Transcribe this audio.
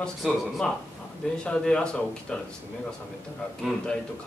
ますけど、そうそうそう。まあ電車で朝起きたらですね、目が覚めたら携帯と。